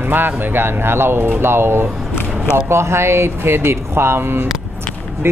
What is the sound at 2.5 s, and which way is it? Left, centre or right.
Speech, right.